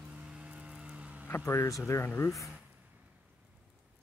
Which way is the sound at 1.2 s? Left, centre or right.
Left.